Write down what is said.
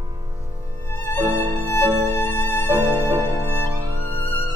(no speech)